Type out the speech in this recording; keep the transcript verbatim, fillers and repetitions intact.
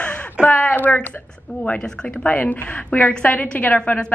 But we're, oh, I just clicked a button. We are excited to get our photos back.